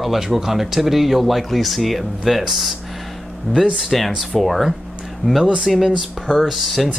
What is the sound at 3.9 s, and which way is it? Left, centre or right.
Speech, centre.